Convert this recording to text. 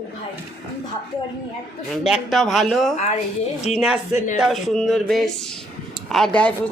ভাই, আমি ভাবতে পারিনি এত। ব্যাগটাও ভালো। আর এই যে ডিনার সেটটাও সুন্দর বেশ। আর ড্রাই ফ্রুট।